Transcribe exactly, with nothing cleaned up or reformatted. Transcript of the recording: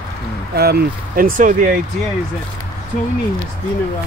Mm. Um, and so the idea is that Tony has been around.